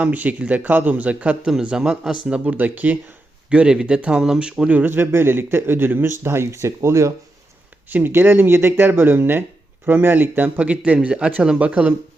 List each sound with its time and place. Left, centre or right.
0.0 s speech: centre
4.8 s speech: right
7.9 s speech: right